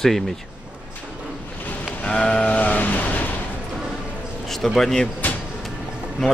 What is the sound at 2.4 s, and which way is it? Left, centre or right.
Vehicle, left.